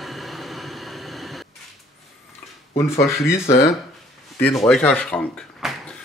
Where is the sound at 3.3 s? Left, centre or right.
Centre.